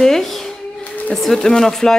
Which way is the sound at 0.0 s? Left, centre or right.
Centre.